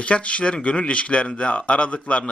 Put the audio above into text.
Bekar kişilerin gönül ilişkilerinde aradıklarını